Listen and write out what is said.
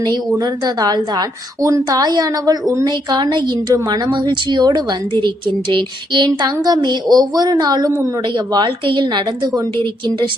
உணர்ந்ததால்தான் உன் தாயானவள் உன்னை காண இன்று மனமகிழ்ச்சியோடு வந்திருக்கின்றேன். என் தங்கமே, ஒவ்வொரு நாளும் உன்னுடைய வாழ்க்கையில் நடந்து கொண்டிருக்கின்ற